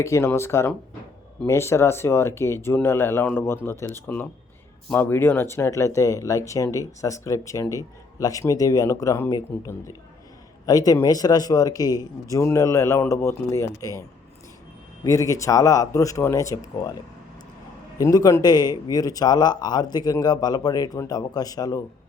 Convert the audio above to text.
అందరికీ నమస్కారం. మేషరాశి వారికి జూన్ నెల ఎలా ఉండబోతుందో తెలుసుకుందాం. మా వీడియో నచ్చినట్లయితే లైక్ చేయండి, సబ్స్క్రైబ్ చేయండి. లక్ష్మీదేవి అనుగ్రహం మీకు ఉంటుంది. అయితే మేషరాశి వారికి జూన్ నెలలో ఎలా ఉండబోతుంది అంటే వీరికి చాలా అదృష్టం అనే చెప్పుకోవాలి. ఎందుకంటే వీరు చాలా ఆర్థికంగా బలపడేటువంటి అవకాశాలు.